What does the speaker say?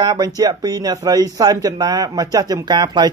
ការបញ្ជាក់ពីអ្នកស្រីសែមចិន្តាម្ចាស់ចំការផ្លែ។